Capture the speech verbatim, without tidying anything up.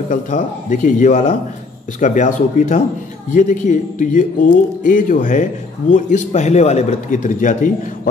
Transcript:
Circle था, देखिए ये वाला, इसका व्यास ओ पी था। ये देखिए तो ये ओ ए जो है वो इस पहले वाले वृत्त की त्रिज्या थी।